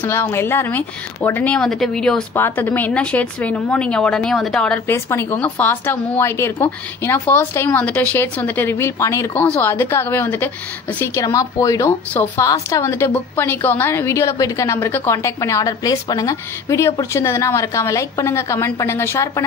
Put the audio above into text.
அவங்க எல்லாருமே உடனே வந்துட்டு வீடியோஸ் பார்த்ததுமே என்ன ஷேட்ஸ் வேணுமோ நீங்கள் உடனே வந்துட்டு ஆர்டர் ப்ளேஸ் பண்ணிக்கோங்க. ஃபாஸ்ட்டாக மூவ் ஆகிட்டே இருக்கும். ஏன்னா ஃபர்ஸ்ட் டைம் வந்துட்டு ஷேட்ஸ் வந்துட்டு ரிவீல் பண்ணியிருக்கோம். ஸோ அதுக்காகவே வந்துட்டு சீக்கிரமாக போயிடும். ஸோ ஃபாஸ்ட்டாக வந்துட்டு புக் பண்ணிக்கோங்க. வீடியோவில் போயிட்டு இருக்க நம்பருக்கு காண்டாக்ட் பண்ணி ஆர்டர் ப்ளேஸ் பண்ணுங்கள். வீடியோ பிடிச்சிருந்ததுன்னா மறக்காமல் லைக் பண்ணுங்கள், கமெண்ட் பண்ணுங்கள், ஷேர் பண்ணுங்கள்.